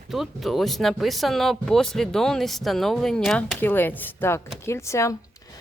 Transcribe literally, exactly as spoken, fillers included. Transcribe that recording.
Тут ось написано послідовність встановлення кілець. Так, кільця.